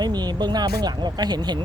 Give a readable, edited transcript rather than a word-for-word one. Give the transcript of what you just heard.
ไม่มีเบื้องหน้าเบื้องหลังหรอกก็เห็นเห็น